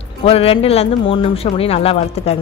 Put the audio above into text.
ஒரு 2லேருந்து 3 நிமிஷம் முடியும் நல்லா வறுத்துக்கங்க.